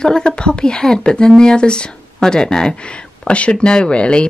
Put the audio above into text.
Got like a poppy head, but then the others, I don't know. I should know really.